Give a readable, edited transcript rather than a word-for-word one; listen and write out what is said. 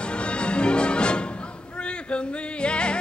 I'm breathing the air.